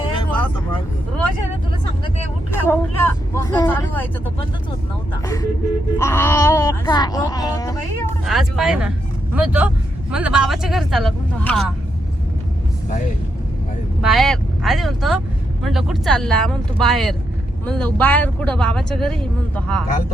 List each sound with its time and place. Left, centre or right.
0.2 s vehicle: centre
2.5 s speech: centre
5.2 s speech: centre
14.0 s speech: centre